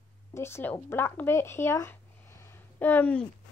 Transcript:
This little black bit here.